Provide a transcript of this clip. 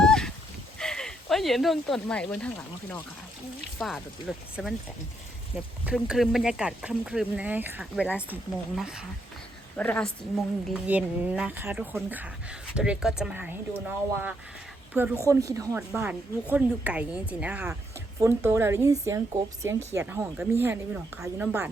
ว่ายืนทงต้นใหม่เบื้องทางหลังพี่น้องค่ะอู้ฝ่าแบบหลดสมันแปนแบบครึมครึมๆบรรยากาศครึมครึมๆนะคะเวลา4 โมงนะคะ เวลา4 โมงเย็นนะคะ ทุกคนค่ะ ตัวเล็กก็จะมาหาให้ดูเนาะว่า เพื่อทุกคนคิดฮอดบ้านทุกคนอยู่ไกลจริงๆนะคะฝนตกแล้วได้ยินเสียงกบเสียงเขียดห้องก็มีแห้งในพี่น้องค่ะอยู่น้ำบ้าน